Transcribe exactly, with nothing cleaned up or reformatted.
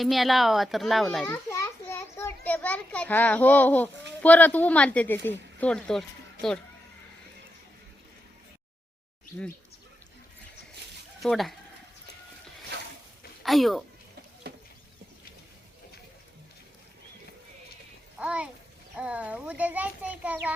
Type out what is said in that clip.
मी लावा तर लावला. असल्या असल्या तोडते बरं का. हा, हो हो, परत उमालते ते ते तोड तोड तोड. हम्म. तोडा. अयो. ओय, अं, उद्या जायचंय का?